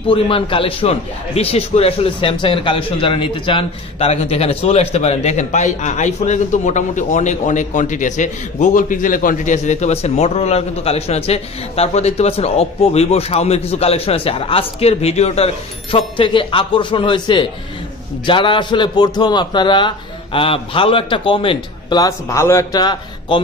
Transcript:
পরিমাণ কালেকশন, বিশেষ করে আসলে স্যামসাং এর কালেকশন যারা নিতে চান তারা কিন্তু এখানে চলে আসতে পারেন। দেখেন আইফোনের কিন্তু মোটামুটি অনেক অনেক কোয়ান্টিটি আছে, গুগল পিক্সেলের কোয়ান্টিটি আছে, দেখতে পাচ্ছেন মোটরোলার কিন্তু কালেকশন আছে, তারপর দেখতে পাচ্ছেন অপ্পো, ভিভো, শাওমির কিছু কালেকশন আছে। আর আজকের ভিডিওটার সব থেকে আকর্ষণ হয়েছে যারা আসলে প্রথম আপনারা ভালো একটা কমেন্ট প্লাস ভালো একটা